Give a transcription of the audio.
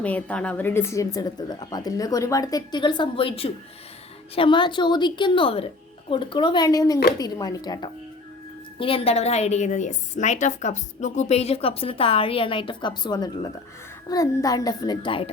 സമയത്താണ് അവർ ഡിസിഷൻസ് എടുത്തത്. അപ്പോൾ അതിലൊക്കെ ഒരുപാട് തെറ്റുകൾ സംഭവിച്ചു. ക്ഷമ ചോദിക്കുന്നു അവർ. കൊടുക്കണോ വേണ്ടയോ നിങ്ങൾക്ക് തീരുമാനിക്കാം കേട്ടോ. ഇനി എന്താണ് അവർ ഹൈഡ് ചെയ്യുന്നത്? Yes, knight of cups. നോക്കൂ, പേജ് ഓഫ് കപ്സിന് താഴെയാണ് knight of cups വന്നിട്ടുള്ളത്. അവരെന്താണ് ഡെഫിനറ്റായിട്ട്.